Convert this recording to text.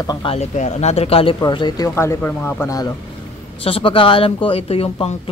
Pang caliper. Another caliper. So ito yung caliper, mga panalo. So sa pagkakaalam ko, ito yung pang